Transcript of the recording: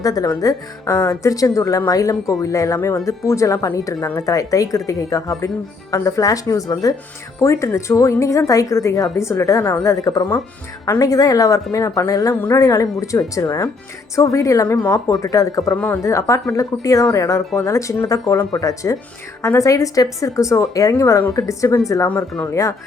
அதில் வந்து திருச்செந்தூரில் மயிலம் கோவிலில் எல்லாமே வந்து பூஜைலாம் பண்ணிகிட்டு இருந்தாங்க தை கிருத்திகைக்காக அப்படின்னு அந்த ஃப்ளாஷ் நியூஸ் வந்து போயிட்டு இருந்துச்சு. இன்றைக்கி தான் தை கிருத்திகை அப்படின்னு சொல்லிட்டு தான் நான் வந்து அதுக்கப்புறமா அன்றைக்கி தான் எல்லா ஒர்க்குமே நான் பண்ண, எல்லாம் முன்னாடி நாளே முடிச்சு வச்சிருவேன். ஸோ வீடு எல்லாமே மாப் போட்டுட்டு அதுக்கப்புறமா வந்து அப்பார்ட்மெண்ட்டில் குட்டியாக தான் ஒரு இடம் இருக்கும், அதனால சின்னதாக கோலம் போட்டாச்சு. அந்த சைடு ஸ்டெப்ஸ் இருக்குது. ஸோ இறங்கி வரவங்களுக்கு டிஸ்டர்பன்ஸ் இல்லாமல் இருக்கணும் இல்லையா?